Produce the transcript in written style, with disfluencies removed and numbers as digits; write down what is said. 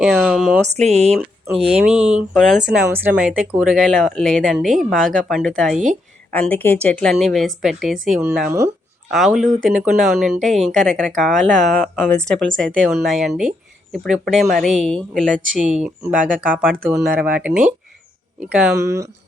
Mostly ఏమీ కొనాల్సిన అవసరం అయితే కూరగాయలు లేదండి, బాగా పండుతాయి. అందుకే చెట్లన్నీ వేసి పెట్టేసి ఉన్నాము. ఆవులు తినకుండా ఉంటే ఇంకా రకరకాల వెజిటబుల్స్ అయితే ఉన్నాయండి. ఇప్పుడిప్పుడే మరి వీళ్ళొచ్చి బాగా కాపాడుతూ ఉన్నారు వాటిని. ఇక.